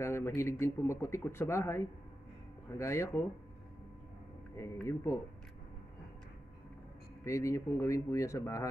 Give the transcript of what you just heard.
Mahilig din po magkutikot sa bahay, gaya ko, eh yun po. Pwede nyo pong gawin po yan sa bahay.